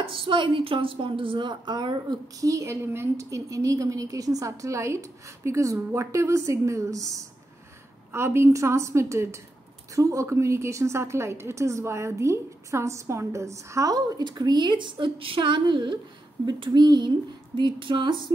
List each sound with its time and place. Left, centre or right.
0.1 s a woman's voice: right
2.4 s a woman's voice: right
8.1 s a woman's voice: right
16.4 s speech: right
17.6 s a woman's voice: right